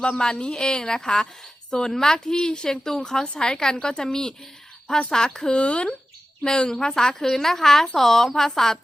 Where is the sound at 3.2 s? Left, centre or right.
Left.